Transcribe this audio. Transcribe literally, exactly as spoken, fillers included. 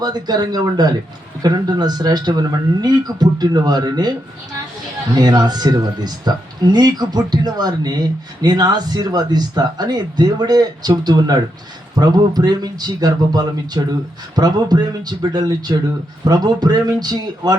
ఆశీర్వాదకరంగా ఉండాలి. ఇక్కడ ఉంటున్న శ్రేష్టమైన మాట, నీకు పుట్టిన వారిని నేను ఆశీర్వదిస్తా, నీకు పుట్టిన వారిని నేను ఆశీర్వదిస్తా అని దేవుడే చెబుతూ ఉన్నాడు. ప్రభు ప్రేమించి గర్భఫలం ఇచ్చాడు, ప్రభు ప్రేమించి బిడ్డల్ని ఇచ్చాడు, ప్రభు ప్రేమించి వాటి.